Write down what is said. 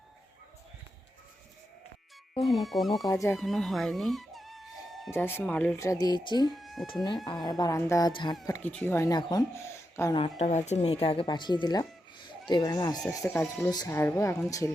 তো আমার কোনো কাজ এখনও হয়নি, জাস্ট মালুটা দিয়েছি উঠোনে, আর বারান্দা ঝাঁটফাট কিছুই হয় না এখন, কারণ 8টা বাজে, মেয়েকে আগে পাঠিয়ে দিলাম। তো এবার আমি আস্তে আস্তে কাজগুলো সারবো। এখন ছেলে।